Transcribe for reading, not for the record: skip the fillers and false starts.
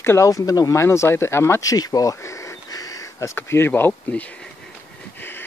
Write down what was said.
Gelaufen bin, auf meiner Seite er matschig war. Das kapiere ich überhaupt nicht.